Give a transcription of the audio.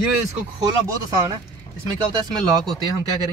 ये इसको खोलना बहुत आसान है। इसमें क्या होता है, इसमें लॉक होते हैं। हम क्या करेंगे,